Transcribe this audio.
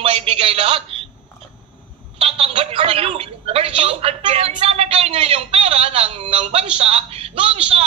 Maibigay lahat. Tatanggapin But are you Pero against ilalagay niyo yung pera ng bansa doon sa